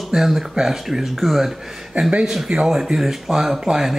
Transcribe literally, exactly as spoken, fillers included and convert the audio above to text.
Then the capacitor is good. And basically all it did is apply, apply an